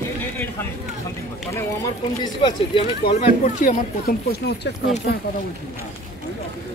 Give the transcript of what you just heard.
মানে ও আমার phone busy পাচ্ছে, দিয়ে আমি কল ব্যাক করছি। আমার প্রথম প্রশ্ন হচ্ছে কার সঙ্গে কথা বলছি?